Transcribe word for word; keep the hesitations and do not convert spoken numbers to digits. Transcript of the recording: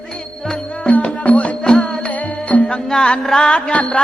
สิบเดือนงานคอยตาเล ทั้งงานรัฐงาน